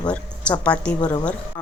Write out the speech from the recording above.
चपातीबरोबर.